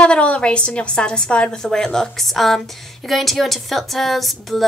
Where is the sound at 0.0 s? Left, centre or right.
Left.